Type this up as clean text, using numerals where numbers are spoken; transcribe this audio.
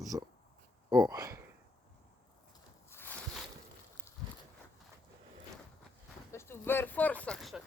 So. O. Coś tu w Air Force'ach szedł.